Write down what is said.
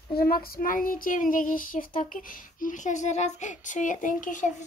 Że maksymalnie 9 jak jeździ w Tokio. Myślę, że raz trzy jedynki się.